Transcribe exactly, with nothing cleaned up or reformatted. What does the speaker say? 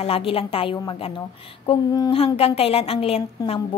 Lagi lang tayo mag-ano, kung hanggang kailan ang length ng